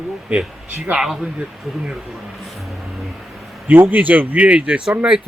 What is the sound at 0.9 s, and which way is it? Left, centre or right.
Speech, centre.